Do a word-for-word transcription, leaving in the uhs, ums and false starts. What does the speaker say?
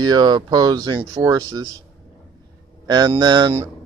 uh, opposing forces. And then